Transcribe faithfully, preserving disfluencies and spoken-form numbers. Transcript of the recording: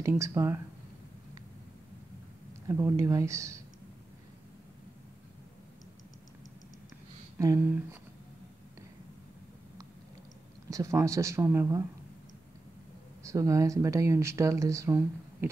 Settings bar, about device, and it's the fastest ROM ever. So guys, better you install this ROM.